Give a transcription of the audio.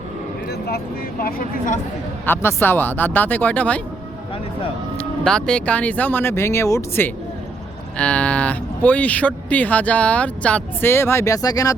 আপনার চাওয়া। আর দাঁতে কয়টা ভাই? দাঁতে কানিসাও, মানে ভেঙে উঠছে। 65,000 চাচ্ছে ভাই। বেচা কেনা।